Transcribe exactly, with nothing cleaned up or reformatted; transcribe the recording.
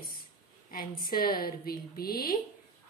Answer will be.